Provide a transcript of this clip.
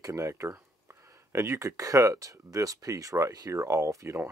Connector. And you could cut this piece right here off. You don't